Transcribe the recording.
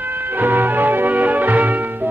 (no speech)